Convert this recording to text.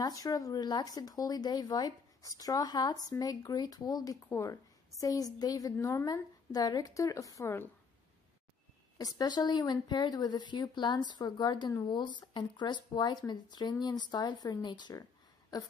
Natural, relaxed holiday vibe, straw hats make great wall decor, says David Norman, director of Furl. Especially when paired with a few plants for garden walls and crisp white Mediterranean-style furniture. Of